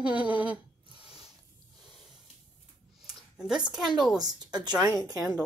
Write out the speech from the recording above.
And this candle is a giant candle.